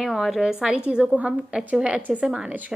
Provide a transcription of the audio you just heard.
और सारी चीज़ों को हम अच्छे से मैनेज कर।